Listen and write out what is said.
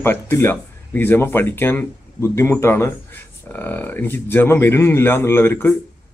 പറ്റില്ല, എനിക്ക് ജർമ്മൻ പഠിക്കാൻ ബുദ്ധിമുട്ടാണ്, എനിക്ക് ജർമ്മൻ വരുന്നില്ല എന്നുള്ളവർക്ക്.